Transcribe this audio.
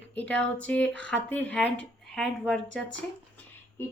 এটা হচ্ছে হাতের হ্যান্ড ওয়ার্ক যাচ্ছে।